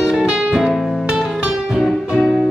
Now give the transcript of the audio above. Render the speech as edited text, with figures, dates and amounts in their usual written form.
(no speech)